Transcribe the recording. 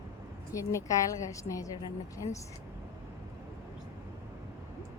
ఎన్ని కాయలు కాసినాయి చూడండి ఫ్రెండ్స్.